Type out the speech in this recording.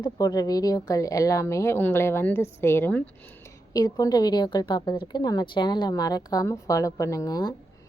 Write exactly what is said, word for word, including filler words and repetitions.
போடுற வீடியோக்கள் எல்லாமே உங்களை வந்து சேரும். இது போன்ற வீடியோக்கள் பார்ப்பதற்கு நம்ம சேனலை மறக்காமல் ஃபாலோ பண்ணுங்கள்.